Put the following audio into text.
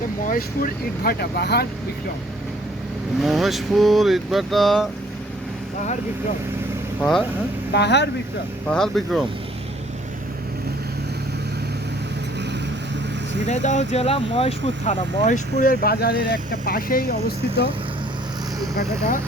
মহেশপুর ইটভাটা বাহার বিক্রম। মহেশপুর ইটভাটা বাহার বিক্রম। পাহাড়, হ্যাঁ? বাহার বিক্রম। পাহাড় বিক্রম। ঝিনাইদহ জেলা, মহেশপুর থানা, মহেশপুরের বাজারের একটা পাশেই অবস্থিত ইটভাটাটা।